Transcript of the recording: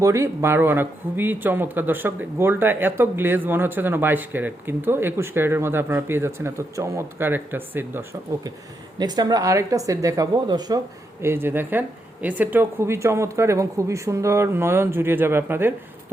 ভরি 12 আনা, খুবই চমৎকার দর্শক। গোল্ডটা এত গ্লেজ মনে হচ্ছে যেন 22 ক্যারেট, কিন্তু 21 ক্যারেটের মধ্যে আপনারা পেয়ে যাচ্ছেন এত চমৎকার একটা সেট দর্শক। ওকে, নেক্সট আমরা আরেকটা সেট দেখাবো দর্শক। এই যে দেখেন, এই সেটটাও খুবই চমৎকার এবং খুবই সুন্দর, নয়ন জুড়িয়ে যাবে আপনাদের। তো।